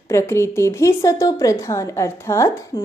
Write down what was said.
प्रकृति भी सतो प्रधान अर्थात।